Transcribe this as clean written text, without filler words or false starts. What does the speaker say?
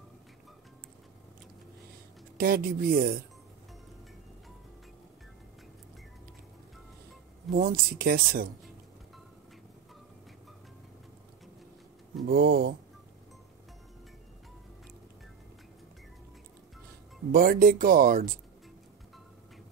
Teddy bear. Bouncy castle. Bow. Birthday cards.